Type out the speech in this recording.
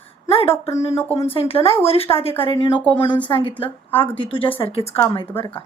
नाही डॉक्टरांनी नको म्हणून सांगितलं, नाही वरिष्ठ अधिकाऱ्यांनी नको म्हणून सांगितलं. अगदी तुझ्यासारखेच काम आहेत बरं का.